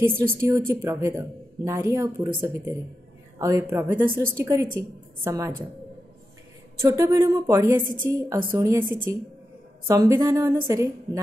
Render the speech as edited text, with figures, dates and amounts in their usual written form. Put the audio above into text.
ସୃଷ୍ଟି ହେଉଛି ପ୍ରଭେଦ ନାରୀ ଆଉ ପୁରୁଷ ଭିତରେ, ଆଉ ଏ ପ୍ରଭେଦ ସୃଷ୍ଟି କରିଛି ସମାଜ। ଛୋଟବେଳୁ ମୁଁ ପଢ଼ି ଆସିଛି ଆଉ ଶୁଣି ଆସିଛି, ସମ୍ବିଧାନ ଅନୁସାରେ।